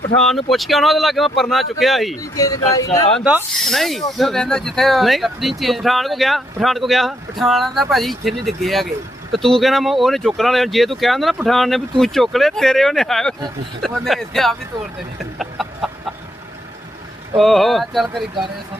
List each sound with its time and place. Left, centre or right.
0.2 s speech: centre
2.3 s speech: centre
3.2 s speech: centre
15.4 s chicken: centre
17.3 s speech: centre